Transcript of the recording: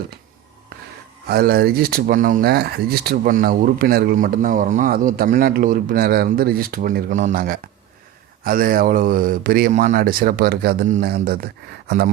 அதில் ரிஜிஸ்டர் பண்ணவங்க, ரிஜிஸ்டர் பண்ண உறுப்பினர்கள் மட்டும்தான் வரணும். அதுவும் தமிழ்நாட்டில் உறுப்பினராக இருந்து ரிஜிஸ்டர் பண்ணியிருக்கணுன்னாங்க. அது அவ்வளவு பெரிய மாநாடு சிறப்பாக இருக்காதுன்னு அந்த அந்த.